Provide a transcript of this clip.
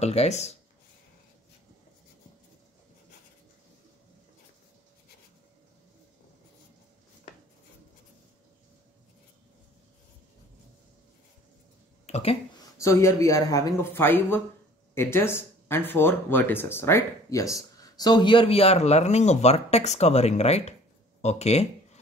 Guys. Okay, so here we are having 5 edges and 4 vertices, right? Yes. So here we are learning vertex covering, right? Okay.